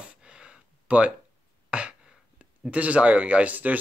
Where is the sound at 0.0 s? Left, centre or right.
Centre.